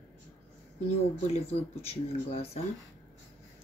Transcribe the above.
У него были выпученные глаза.